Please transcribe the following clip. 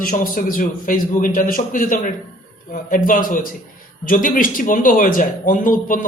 সমস্ত কিছু, Facebook, internet, সব কিছুতে আমরা অ্যাডভান্স হয়েছি। যদি বৃষ্টি বন্ধ হয়ে যায়, অন্ন উৎপন্ন।